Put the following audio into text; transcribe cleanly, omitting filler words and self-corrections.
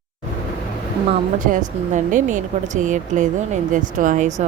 మా అమ్మ చేస్తుందండి, నేను కూడా చేయట్లేదు. నేను జస్ట్ వాయిస్.